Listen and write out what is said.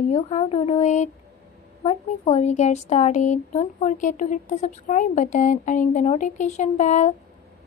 You how to do it. But before we get started, don't forget to hit the subscribe button and ring the notification bell.